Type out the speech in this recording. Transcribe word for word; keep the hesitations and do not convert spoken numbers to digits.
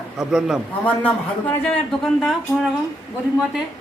আপনার নাম? আমার নাম হারুন। করা যাবে আর দোকান দাও কোনো রকম গরিব মতে।